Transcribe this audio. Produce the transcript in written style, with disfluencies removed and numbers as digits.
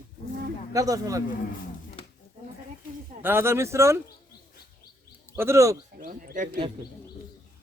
কার 10 লাগবে? দানাদার মিশ্রণ কতটুকু? 1 কেজি।